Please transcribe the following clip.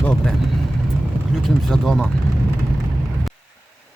Добре. Включимося вдома.